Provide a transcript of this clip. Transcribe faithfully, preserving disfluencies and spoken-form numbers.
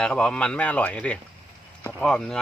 เขาบอกว่ามันไม่อร่อยสิ เพราะเนื้อ